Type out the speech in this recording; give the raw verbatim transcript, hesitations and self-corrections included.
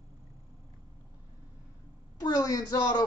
Brilliance auto.